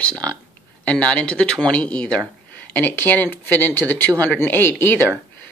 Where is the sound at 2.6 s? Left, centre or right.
Left.